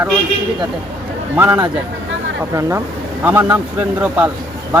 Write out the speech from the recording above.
কারো স্ত্রী যাতে মারা না যায়। আপনার নাম? আমার নাম সুরেন্দ্র পাল।